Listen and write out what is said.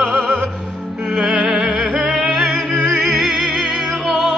Les nuits.